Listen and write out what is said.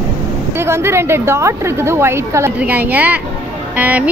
இதுக்கு வந்து ரெண்டு டாட் இருக்குது, ஒயிட் கலர் இருக்காங்க.